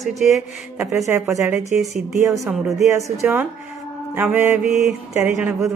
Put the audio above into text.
ଆସୁଛେ। ତାପରେ ସେ ପଛଆଡ଼େ ଯେ ସିଦ୍ଧି ଆଉ ସମୃଦ୍ଧି ଆସୁଛନ୍। ଆମେ ବି ଚାରି ଜଣ ବହୁତ।